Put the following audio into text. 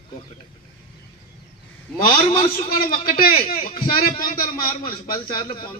ఒకటే. మారు మనసు కూడా ఒక్కటే, ఒక్కసారే పొందాలి మారు మనసు, 10 సార్లు పొందాలి.